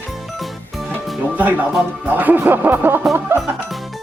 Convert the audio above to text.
영상이 남아.